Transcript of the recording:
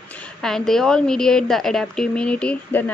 And they all mediate the adaptive immunity. The